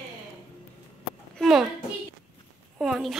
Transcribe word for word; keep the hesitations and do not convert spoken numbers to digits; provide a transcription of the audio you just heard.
什么？哇，你看。